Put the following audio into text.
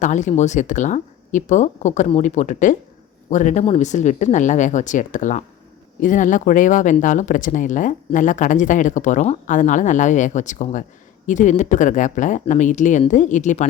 தாளிக்கும் போது சேர்த்துக்கலாம். இப்போது குக்கர் மூடி போட்டுட்டு ஒரு 2-3 விசில் விட்டு நல்லா வேக வச்சு எடுத்துக்கலாம். இது நல்லா குழைவாக வெந்தாலும் பிரச்சனை இல்லை, நல்லா கடைஞ்சி தான் எடுக்க போகிறோம். அதனால் நல்லாவே வேக வச்சுக்கோங்க. இது வெந்துட்டு இருக்கிற கேப்பில் நம்ம இட்லி வந்து இட்லி பானை.